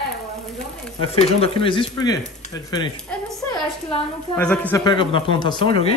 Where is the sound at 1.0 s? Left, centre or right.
Centre.